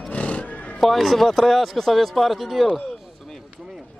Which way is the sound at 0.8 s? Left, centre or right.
Centre.